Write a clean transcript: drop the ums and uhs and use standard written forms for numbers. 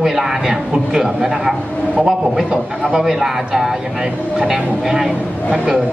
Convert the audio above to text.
เวลาเนี่ยคุณเกือบแล้วนะครับ เพราะว่าผมไม่สนนะครับ ว่าเวลาจะยังไงคะแนนผมไม่ให้ถ้าเกิน